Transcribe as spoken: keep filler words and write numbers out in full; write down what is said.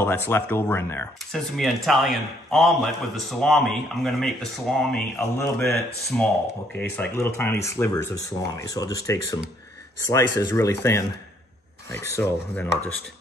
That's left over in there. Since it's gonna be an Italian omelet with the salami, I'm gonna make the salami a little bit small, okay? It's like little tiny slivers of salami. So I'll just take some slices really thin, like so, and then I'll just